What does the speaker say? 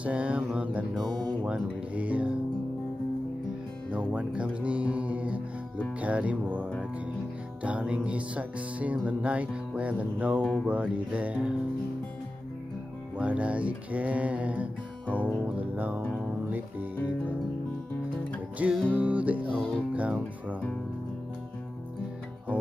Sermon that no one will hear. No one comes near. Look at him working, darning his socks in the night where there's nobody there. Why does he care? All the lonely people, where do they all come from?